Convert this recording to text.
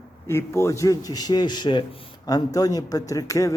I po dzień dzisiejszy Antoni Petrykiewicz.